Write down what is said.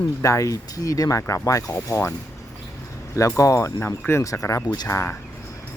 ใดที่ได้มากราบไหว้ขอพร แล้วก็นำเครื่องสักการะบูชา